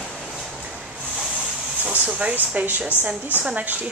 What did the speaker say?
It's also very spacious, and this one actually